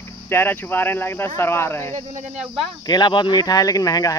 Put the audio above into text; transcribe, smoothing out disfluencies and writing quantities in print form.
चेहरा छुपा रहे हैं, लगता है शर्मा रहे हैं। केला बहुत मीठा है लेकिन महंगा है।